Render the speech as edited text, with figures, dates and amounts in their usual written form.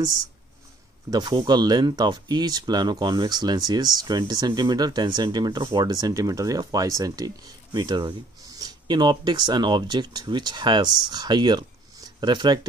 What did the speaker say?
The focal length of each plano convex lens is 20 centimeter, 10 centimeter, 40 centimeter या 5 centimeter होगी। In optics, an object which has higher refractive